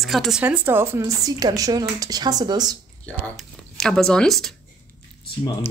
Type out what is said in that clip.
Ist gerade das Fenster offen und es zieht ganz schön und ich hasse das. Ja. Aber sonst? Zieh mal an.